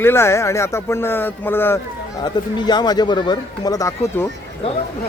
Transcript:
आहे आणि आता आपण तुम्हाला, आता तुम्ही या माझ्याबरोबर, तुम्हाला दाखवतो.